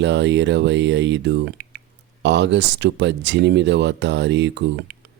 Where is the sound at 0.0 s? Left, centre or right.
Right.